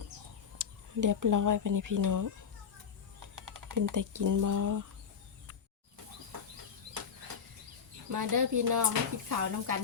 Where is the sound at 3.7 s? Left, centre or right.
Right.